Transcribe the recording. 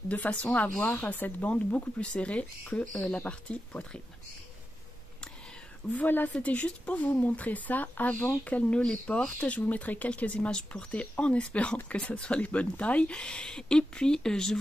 De façon à avoir cette bande beaucoup plus serrée que la partie poitrine. Voilà, c'était juste pour vous montrer ça avant qu'elle ne les porte. Je vous mettrai quelques images portées en espérant que ce soit les bonnes tailles. Et puis, je